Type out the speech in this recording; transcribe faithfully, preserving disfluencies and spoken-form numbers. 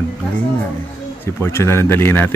Hindi nga eh. Si Fortune na lang dalhin natin.